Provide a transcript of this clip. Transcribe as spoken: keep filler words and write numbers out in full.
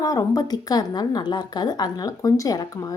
ரொம்ப திக்காக இருந்தாலும் நல்லா இருக்காது. அதனால கொஞ்சம் இலக்கமாகவே.